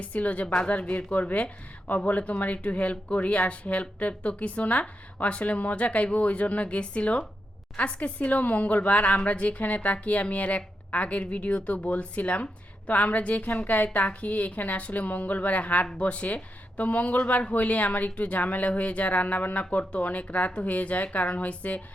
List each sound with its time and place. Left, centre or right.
0.0 s speech: left
0.4 s speech: centre
0.7 s a woman's voice: left